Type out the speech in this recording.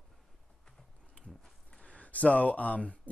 So,